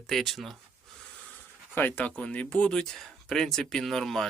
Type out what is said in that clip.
Теоретично. Хай так вони будуть. В принципі, нормально.